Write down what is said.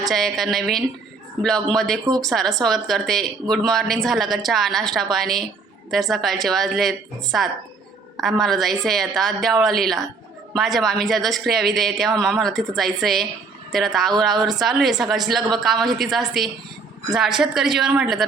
च्या एका नवीन ब्लॉगमध्ये खूप सारं स्वागत करते. गुड मॉर्निंग झाला का चहा नाश्ता पाणी? तर सकाळचे वाजले 7. आम्हाला जायचं आहे आता देवळालीला. माझ्या मामीच्या दशक्रिया विधी आहे, तेव्हा आम्हाला तिथं जायचं आहे. तर आता आवर आवर चालू आहे. सकाळची लगबग कामाची तीच असते. झाड शेतकरी जीवन म्हटलं तर.